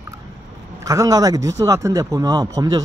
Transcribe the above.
가끔가다 뉴스 같은 데 보면 범죄.